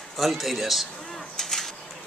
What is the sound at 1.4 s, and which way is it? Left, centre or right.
Bird, centre.